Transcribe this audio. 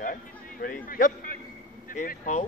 Okay, ready? Yep. In, hold.